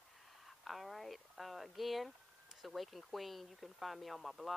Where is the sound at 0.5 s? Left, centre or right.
Centre.